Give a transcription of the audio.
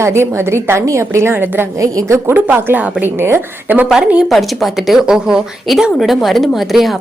அதே மாதிரி தண்ணி அப்படிலாம் எழுதுறாங்க. எங்க கூட பார்க்கலாம் அப்படின்னு நம்ம பரணியை படிச்சு பார்த்துட்டு, ஓஹோ இதான் உன்னோட மருந்து மாத்திரையா?